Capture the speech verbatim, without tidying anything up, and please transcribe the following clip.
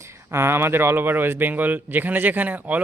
আমাদের all over West Bengal যেখানে যেখানে অল।